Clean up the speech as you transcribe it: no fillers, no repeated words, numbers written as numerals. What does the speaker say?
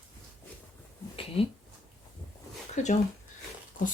이렇게 크죠?